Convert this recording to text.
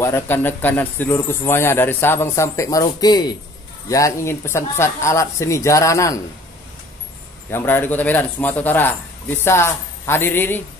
Buat rekan-rekan dan sedulurku semuanya dari Sabang sampai Merauke yang ingin pesan-pesan alat seni jaranan yang berada di Kota Medan, Sumatera Utara, bisa hadir ini.